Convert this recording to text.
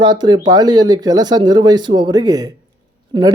ರಾತ್ರಿ ಪಾಳಿಯಲ್ಲಿ ಕೆಲಸ ನಿರ್ವಹಿಸುವವರಿಗೆ.